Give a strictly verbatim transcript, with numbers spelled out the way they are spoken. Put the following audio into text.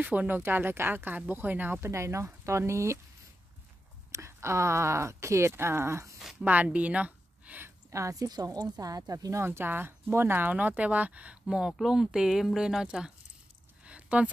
ฝนดอกจ้าแล้วก็อากาศบ่ค่อยหนาวปานใดเนาะตอนนี้ อ่าเขตอ่าบ้านบีเนาะ อ่าสิบสององศาจ้ะพี่น้องจ้าบ่หนาวเนาะแต่ว่าหมอกลงเต็มเลยเนาะจ้ะ ตอน